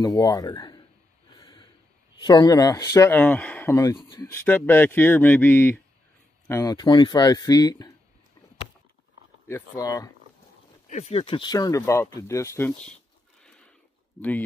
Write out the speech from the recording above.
The water. So I'm gonna step back here, maybe, I don't know, 25 feet. If you're concerned about the distance, the